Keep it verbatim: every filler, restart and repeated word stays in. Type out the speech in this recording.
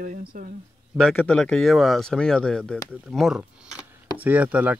Vea que esta es la que lleva semillas de, de, de, de morro. Sí, esta es la